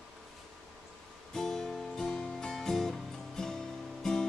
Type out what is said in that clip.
(no speech)